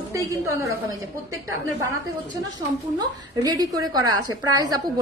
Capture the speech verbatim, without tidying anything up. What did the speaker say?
কিন্তু অন্যরকম। এই যে প্রত্যেকটা আপনার বানাতে হচ্ছে না, সম্পূর্ণ রেডি করে করা আছে। প্রাইস আপু।